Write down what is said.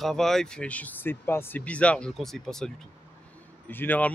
Travail, je sais pas, c'est bizarre, je ne conseille pas ça du tout. Et généralement,